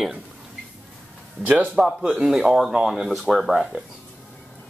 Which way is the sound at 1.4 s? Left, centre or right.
Centre.